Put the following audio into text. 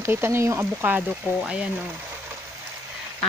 Kita nyo yung avocado ko. Ayan o.